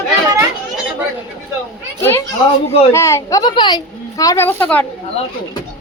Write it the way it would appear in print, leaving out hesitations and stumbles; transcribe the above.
কি? হ্যাঁ, ও পাপাই, খাওয়ার ব্যবস্থা কর।